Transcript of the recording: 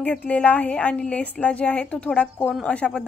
घेतलेला आहे आणि लेसला जे आहे तो थोडा कोन अशा पद्धतीने.